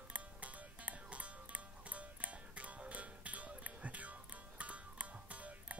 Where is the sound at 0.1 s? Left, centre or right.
Right.